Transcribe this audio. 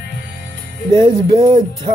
It's bedtime.